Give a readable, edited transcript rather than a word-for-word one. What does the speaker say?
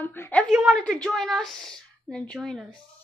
If you wanted to join us, then join us.